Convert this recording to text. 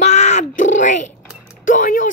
Madre! Coño.